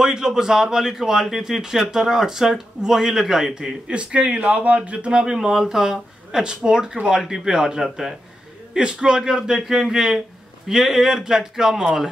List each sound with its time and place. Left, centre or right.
0.0 s speech: centre
3.9 s speech: right; by 8.2 s centre
8.7 s speech: centre